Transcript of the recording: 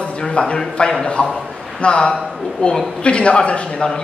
己就是反正就是翻译完就好了。那我最近的二三十年当中。